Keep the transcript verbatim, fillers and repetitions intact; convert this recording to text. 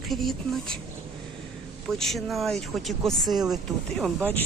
Квітнуть. Починають, хоч і косили тут. І он, бачите,